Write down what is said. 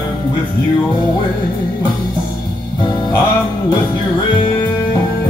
I'm with you always. I'm with you.